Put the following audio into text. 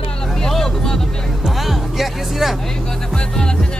Aquí, aquí sí, mira.